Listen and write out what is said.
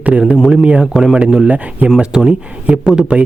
இருந்து முழுமையாக குணமடைந்துள்ள MS Dhoni எப்போது பயிற்சி